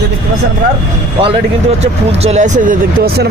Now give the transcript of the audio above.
দেখতে পাচ্ছেন আপনার অলরেডি কিন্তু হচ্ছে ফুল চলে আসে, যে দেখতে পাচ্ছেন।